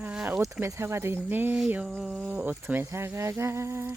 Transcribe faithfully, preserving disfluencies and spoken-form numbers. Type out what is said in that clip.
오토메 사과도 있네요. 오토메 사과가.